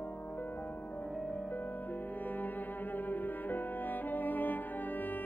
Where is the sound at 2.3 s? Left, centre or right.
Left.